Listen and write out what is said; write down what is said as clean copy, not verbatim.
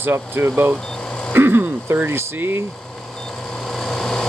Up to about 30 C.